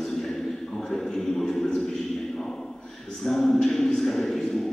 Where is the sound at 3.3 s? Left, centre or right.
Centre.